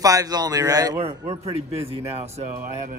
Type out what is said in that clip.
Fives only, right? Yeah, we're pretty busy now, so I haven't.